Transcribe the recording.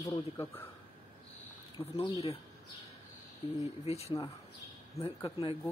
Вроде как в номере и вечно как на иголках.